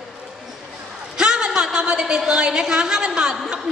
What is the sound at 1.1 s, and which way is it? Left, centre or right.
A woman's voice, centre.